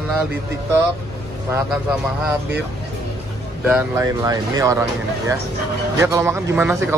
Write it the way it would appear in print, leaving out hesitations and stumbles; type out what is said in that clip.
Di TikTok, makan sama Habib dan lain-lain. Ini orangnya nih ya. Dia kalau makan gimana sih?